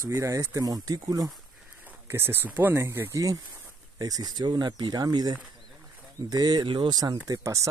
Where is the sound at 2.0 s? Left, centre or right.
Right.